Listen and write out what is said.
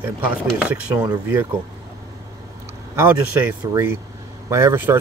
And possibly a 6-cylinder vehicle. I'll just say 3. My EverStart